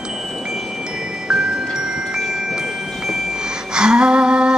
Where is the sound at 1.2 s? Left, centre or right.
Centre.